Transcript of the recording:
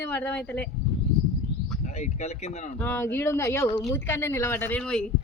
అర్థమైతలే. ఇటుకల కింద. గీడుంది. అయ్యో, మూతికన్నే నిలబడ్డా నేను పోయి.